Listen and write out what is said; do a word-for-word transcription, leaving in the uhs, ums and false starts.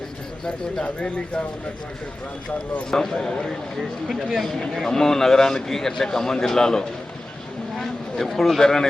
ఉన్నటువంటి హవేలీగా ఉన్నటువంటి ప్రాంతాల్లో ఎవరు ఇది చేసి ఖమ్మం నగరానికి, అంటే ఖమ్మం జిల్లాలో ఎప్పుడూ జరగని.